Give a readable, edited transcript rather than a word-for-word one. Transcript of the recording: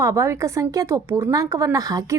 ಸ್ವಾಭಾವಿಕ ಸಂಖ್ಯೆ ಅಥವಾ ಪೂರ್ಣಾಂಕವನ್ನು ಹಾಕಿ.